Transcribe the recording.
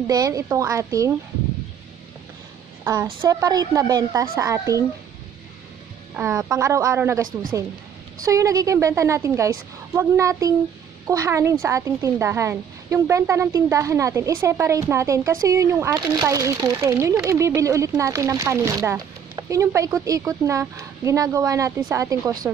Then, itong ating separate na benta sa ating pang-araw-araw na gastusin. So, yung nagiging benta natin guys, wag nating kuhanin sa ating tindahan. Yung benta ng tindahan natin, i-separate natin kasi yun yung ating paiikutin. Yun yung ibibili ulit natin ng paninda. Yun yung paikot-ikot na ginagawa natin sa ating customer.